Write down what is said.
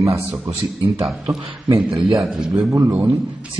Rimasto così intatto, mentre gli altri due bulloni si